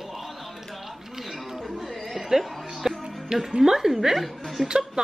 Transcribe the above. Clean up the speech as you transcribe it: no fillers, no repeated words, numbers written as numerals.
어때? 야, 존맛인데? 미쳤다.